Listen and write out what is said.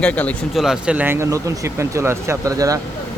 Collection চলে আসছে, লেহেঙ্গার নতুন শিপমেন্ট চলে আসছে। আপনারা যারা